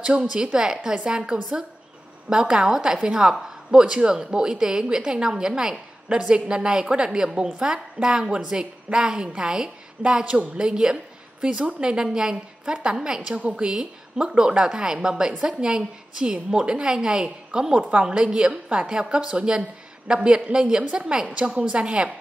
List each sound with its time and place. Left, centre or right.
0.0 s a woman's voice: right
17.7 s a woman's voice: right
18.1 s a woman's voice: centre
21.3 s a woman's voice: right